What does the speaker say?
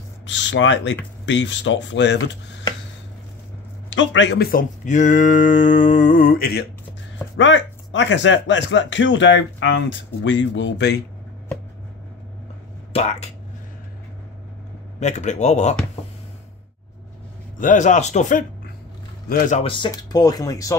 Slightly beef stock flavoured. Oh, right on my thumb. You idiot. Right, like I said, let's let cool down and we will be back. Make a brick wall with that. There's our stuffing. There's our 6 pork and leek sausage.